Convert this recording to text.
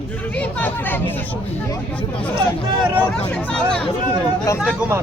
Tamtego.